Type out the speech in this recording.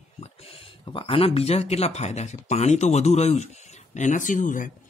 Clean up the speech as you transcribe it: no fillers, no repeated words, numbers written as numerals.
હવે આના બીજા કેટલા ફાયદા છે? પાણી તો વધુ રહ્યું જ, એનાથી શું થાય?